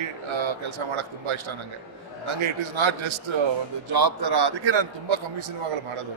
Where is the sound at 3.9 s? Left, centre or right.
Right.